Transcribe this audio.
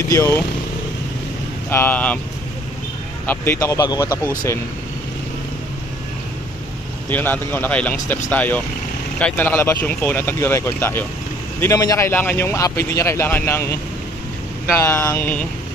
Video. Update ako bago ko tapusin. Tingnan natin kung nakailang steps tayo. Kahit na nakalabas yung phone at nagre-record tayo. Hindi naman niya kailangan yung app, hindi niya kailangan ng